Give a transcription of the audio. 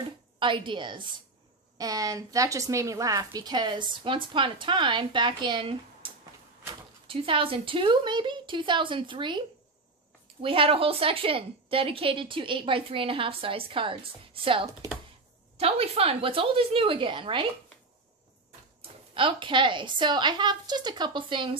Ideas. And that just made me laugh because once upon a time, back in 2002, maybe 2003, we had a whole section dedicated to 8 by 3.5 size cards. So totally fun. What's old is new again, right? Okay, so I have just a couple things.